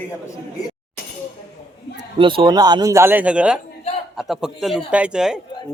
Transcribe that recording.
तुला सोनं आणून झालंय सगळं, आता फक्त लुटायचंय.